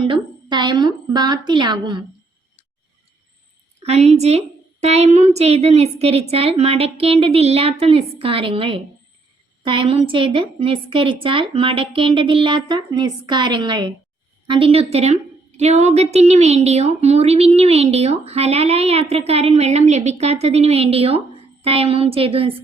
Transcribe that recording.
കൊണ്ടും തയമ്മും ബാത്തിലാകും. 5. തയമ്മും ചെയ്ത് നിസ്കരിച്ചാൽ മടക്കേണ്ടതില്ലാത്ത നിസ്കാരങ്ങൾ. തയമ്മും ചെയ്ത് നിസ്കരിച്ചാൽ മടക്കേണ്ടതില്ലാത്ത നിസ്കാരങ്ങൾ. അതിന്റെ ഉത്തരം: രോഗത്തിന് വേണ്ടിയോ മുറിവിന് വേണ്ടിയോ ഹലാലായ യാത്രക്കാരൻ വെള്ളം ലഭിക്കാത്തതിന് വേണ്ടിയോ തയമ്മും ചെയ്തു.